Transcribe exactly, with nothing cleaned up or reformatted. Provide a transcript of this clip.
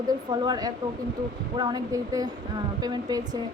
ওদের ফলোয়ার এত, কিন্তু ওরা অনেক দেরিতে পেমেন্ট পেয়েছে।